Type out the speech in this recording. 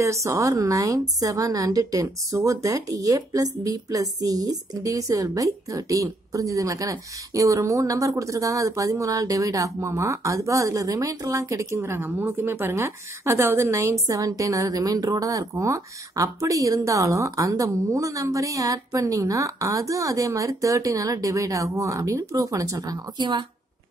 Are 9, 7 and 10, so that a plus b plus c is divisible by 13. புரிஞ்சுதுங்களா கண்ணு? இது ஒரு மூணு நம்பர் கொடுத்துருக்காங்க, அது 13ஆல் டிவைட் ஆகுமாமா. அதுபோக அதில் ரிமைண்டர்லாம் கிடைக்குங்கிறாங்க. மூணுக்குமே பாருங்க, அதாவது 9, 7, 10 அது ரிமைண்டரோட தான் இருக்கும். அப்படி இருந்தாலும் அந்த மூணு நம்பரையும் ஆட் பண்ணிங்கன்னா அதுவும் அதே மாதிரி 13ஆல் டிவைட் ஆகும் அப்படின்னு ப்ரூவ் பண்ண சொல்கிறாங்க. ஓகேவா?